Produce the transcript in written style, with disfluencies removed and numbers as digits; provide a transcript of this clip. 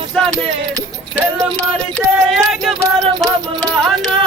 জানে, সেল মারিতে একবার ভাবলা না।